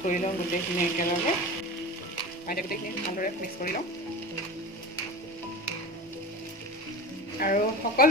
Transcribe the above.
কৰি লওঁ গোটেইখিনি একেলগে। এতিয়া গোটেইখিনি ভালদৰে মিক্স কৰি লওঁ। আৰু সকলো।